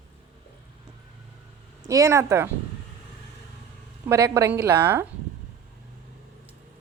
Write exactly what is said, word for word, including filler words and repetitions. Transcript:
ಏನಾತ? ಬರ್ಯಾಕೆ ಬರಂಗಿಲ್ಲ?